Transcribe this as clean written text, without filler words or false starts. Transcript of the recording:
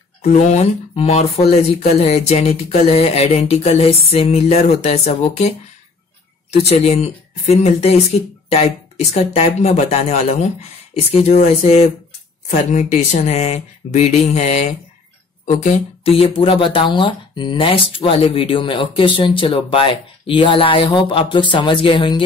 Clone morphological है, genetical है, identical है, सिमिलर होता है सब। ओके, तो चलिए फिर मिलते हैं। इसका टाइप मैं बताने वाला हूँ। इसके जो ऐसे फर्मेंटेशन है, ब्रीडिंग है, ओके, तो ये पूरा बताऊंगा नेक्स्ट वाले वीडियो में। ओके स्टूडेंट, चलो बाय। ये वाला I hope आप लोग समझ गए होंगे।